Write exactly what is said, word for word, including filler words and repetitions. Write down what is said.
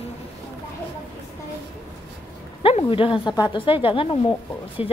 Na magwidahan sapatos ay nganong mo si.